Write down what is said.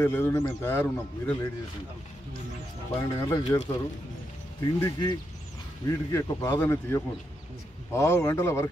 లేదంటే మేము తయారున్నాం, మీరే లేట్ చేసింది. 12 గంటలకు చేరుతారు. తిండికి వీటికి ఎక్కువ ప్రాధాన్యత ఇవ్వకూడదు. పావు గంటల వర్క్.